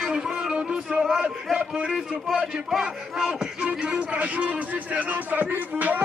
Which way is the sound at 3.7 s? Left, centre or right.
Right.